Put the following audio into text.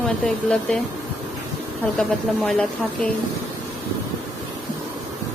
তো এগুলোতে হালকা পাতলা ময়লা থাকেই।